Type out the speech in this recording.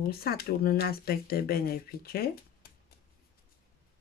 Saturn în aspecte benefice.